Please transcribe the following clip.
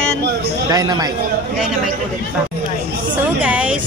Dynamite. Dynamite ulit pa. So guys,